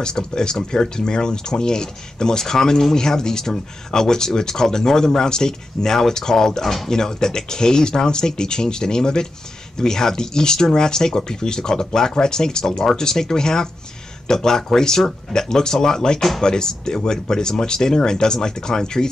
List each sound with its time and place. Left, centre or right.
0.0 s speech: left